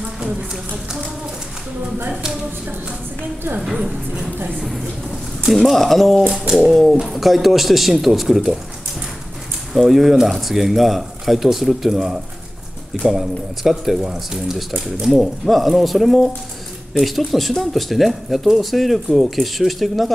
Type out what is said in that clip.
ですが、先ほどのその代表のした発言というのはどういう発言に対するですか。まあ、解党して新党を作るというような発言が、解党するっていうのはいかがなものなんですかってご発言でしたけれども、まあ、それも一つの手段としてね、野党勢力を結集していく中